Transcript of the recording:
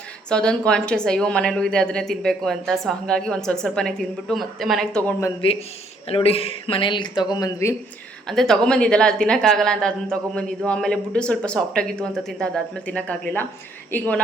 So ಅದೊಂದು conscious, ಅಯ್ಯೋ ಮನೇಲೂ ಇದೆ, ಅದನ್ನೇ ತಿನ್ನಬೇಕು ಅಂತ. ಸೊ ಹಾಗಾಗಿ ಒಂದು ಸ್ವಲ್ಪ ಸ್ವಲ್ಪನೇ ತಿಂದ್ಬಿಟ್ಟು ಮತ್ತೆ ಮನೆಗೆ ತೊಗೊಂಡು ಬಂದ್ವಿ. ನೋಡಿ, ಮನೇಲಿ ತೊಗೊಂಬಂದ್ವಿ. ಅಂದರೆ ತೊಗೊಂಬಂದಿದ್ದಲ್ಲ, ಅದು ತಿನ್ನೋಕ್ಕಾಗಲ್ಲ ಅಂತ ಅದನ್ನು ತೊಗೊಂಬಂದಿದ್ದು. ಆಮೇಲೆ ಬುಡ್ಡು ಸ್ವಲ್ಪ ಸಾಫ್ಟಾಗಿತ್ತು ಅಂತ ತಿಂತ, ಅದಾದ್ಮೇಲೆ ತಿನ್ನೋಕ್ಕಾಗಲಿಲ್ಲ. ಈಗ.